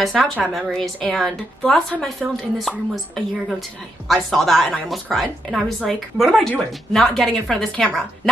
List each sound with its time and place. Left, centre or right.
0.0 s a woman's voice: centre